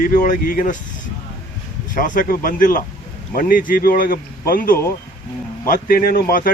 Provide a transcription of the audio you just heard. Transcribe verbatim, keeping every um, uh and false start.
B ಒಳಗೆ ಈಗಿನ ಸ್- ಶಾಸಕರು ಬಂದಿಲ್ಲ. ಮನ್ನಿ ಜಿ ಬಿ ಒಳಗೆ ಬಂದು ಮತ್ತೇನೇನು ಮಾತಾಡಿ.